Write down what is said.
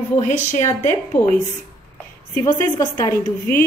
Eu vou rechear depois. Se vocês gostarem do vídeo,